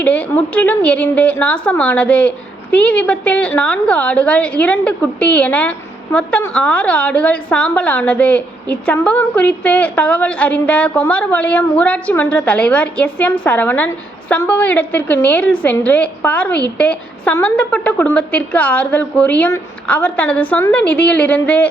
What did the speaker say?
வீடு முற்றிலும் எரிந்து நாசமானது. தீ விபத்தில் 4 ஆடுகள், 2 குட்டி என மொத்தம் 6 ஆடுகள் சாம்பலானது. இச்சம்பவம் குறித்து தகவல் அறிந்த கொமாரபாளையம் ஊராட்சி மன்ற தலைவர் SM Saravanan சம்பவ இடத்திற்கு நேரில் சென்று பார்வையிட்டு சம்பந்தப்பட்ட குடும்பத்திற்கு ஆறுதல் கூறியும் அவர் தனது சொந்த நிதியிலிருந்து